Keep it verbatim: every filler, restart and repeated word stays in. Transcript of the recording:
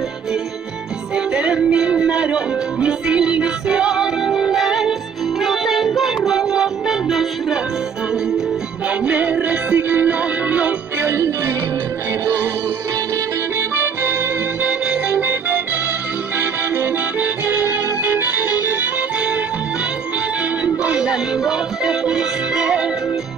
Ti. Se terminaron mis ilusiones, no tengo rumbo, menos razón. No me resigno, no te olvido. Volando te fuiste.